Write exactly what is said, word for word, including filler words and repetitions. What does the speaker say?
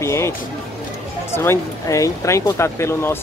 Ambiente, você vai é, entrar em contato pelo nosso